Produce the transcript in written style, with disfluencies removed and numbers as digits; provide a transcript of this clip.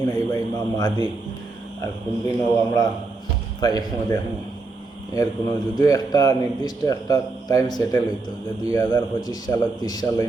আইবা ইমাম মাহদি, আর কোন দিনও আমরা পাইমু দেখমু। এর কোনো যদিও একটা নির্দিষ্ট একটা টাইম সেটেল হইতো যে 2025 সাল 30 সাল।